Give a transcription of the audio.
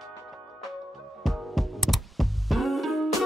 (no speech)